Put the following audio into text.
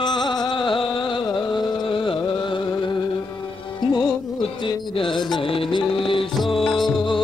ಮೂರುತಿಗನೆ ನಿಲ್ಲಿಸೋ.